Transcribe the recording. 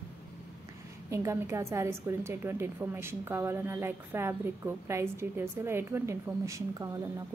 ఇంకా మీకు ఆ శారీస్ గురించి ఎటువంటి ఇన్ఫర్మేషన్ కావాలన్నా, like fabric, price details, ఇలా ఎటువంటి ఇన్ఫర్మేషన్ కావాలన్నా.